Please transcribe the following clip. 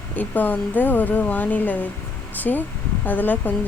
இப்போ வந்து ஒரு வானிலை வச்சு அதில் கொஞ்சம்.